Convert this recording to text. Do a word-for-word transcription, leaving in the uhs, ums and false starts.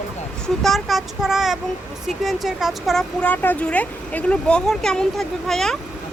সুতার কাজ করা এবং সিকোয়েন্সের কাজ করা পুরাটা জুড়ে। এগুলো বহর কেমন থাকবে ভাইয়া?